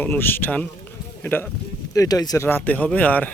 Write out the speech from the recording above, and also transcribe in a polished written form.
অনুষ্ঠান এটা হচ্ছে রাতে হবে। আর।